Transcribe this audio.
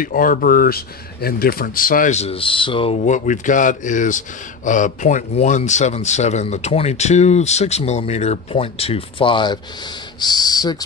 Arbors in different sizes. So what we've got is 0.177, the 22, 6 millimeter, 0.25, 6.